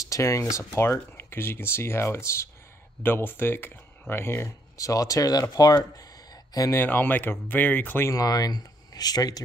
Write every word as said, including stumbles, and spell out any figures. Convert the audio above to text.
Tearing this apart because you can see how it's double thick right here. So I'll tear that apart and then I'll make a very clean line straight through.